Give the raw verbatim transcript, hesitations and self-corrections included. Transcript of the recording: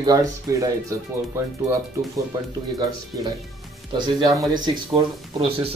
Gigahertz speed आहे याचं four point two up to four point two gigahertz speed आहे. तसेच यामध्ये six core processor.